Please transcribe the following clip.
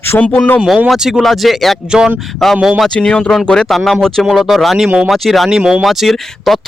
সম্পূর্ণ মৌমাছিগুলা যে একজন মৌমাছি নিয়ন্ত্রণ করে তার নাম হচ্ছে মূলত রানী মৌমাছি। রানী মৌমাছির তথ্য।